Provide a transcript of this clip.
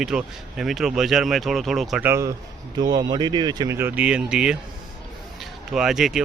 મિત્રો. ને મિત્રો, બજારમાં થોડો થોડો ઘટાડો જોવા મળી રહ્યો છે મિત્રો, દીએ ને દીએ. તો આજે કેવા